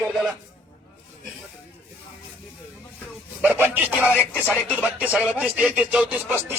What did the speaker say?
त्याला. बरं, 25, 3000, 31, 31.5, 32, 32.5, 33, 34, 35.